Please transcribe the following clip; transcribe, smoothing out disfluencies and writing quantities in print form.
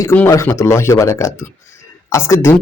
আলাইকুম রহমতুল্লাহি বারাকাতু। আজকের দিন।